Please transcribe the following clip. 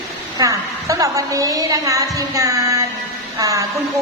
ค่ะสำหรับวันนี้นะคะทีมงาน คุณครู